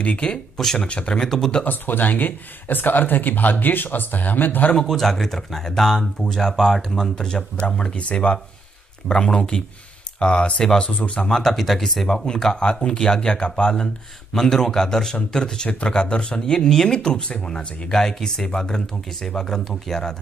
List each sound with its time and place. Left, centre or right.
0.0 s speech: left
0.6 s speech: centre
0.8 s speech: left
1.6 s speech: left
4.8 s speech: centre
14.3 s speech: centre